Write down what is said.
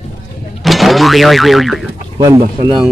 Adi ba ko kuan ba kanang.